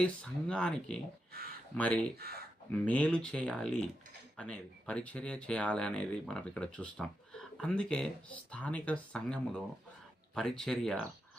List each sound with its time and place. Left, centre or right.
0.0 s speech: centre
1.3 s speech: right
1.7 s speech: centre
2.1 s speech: right
2.7 s speech: centre